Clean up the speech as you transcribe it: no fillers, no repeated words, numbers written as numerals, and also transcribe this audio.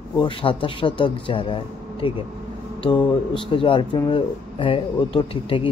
वो 2700 तक जा रहा है, ठीक है। तो उसका जो RPM है वो तो ठीक ठाक ही।